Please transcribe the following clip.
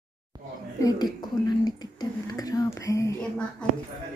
ये देखो नानी की तबीयत खराब है।